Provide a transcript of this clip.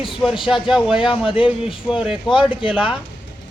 20 वर्षाच्या वयामध्ये विश्व रेकॉर्ड केला.